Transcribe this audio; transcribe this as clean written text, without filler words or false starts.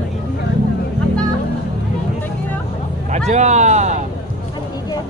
가자.